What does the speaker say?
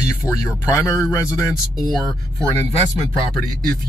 For your primary residence or for an investment property if